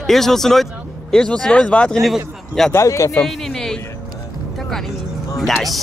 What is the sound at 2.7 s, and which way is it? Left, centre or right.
Speech, left.